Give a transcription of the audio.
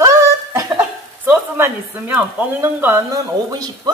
끝! 소스만 있으면 볶는 거는 5분, 10분?